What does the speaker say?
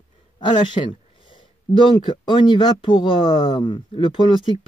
à la chaîne. Donc on y va pour le pronostic.